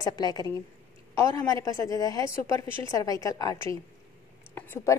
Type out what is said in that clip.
Supply करेंगे। और हमारे पास आ जाता है superficial cervical artery.